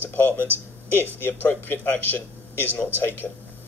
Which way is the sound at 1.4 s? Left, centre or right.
Left.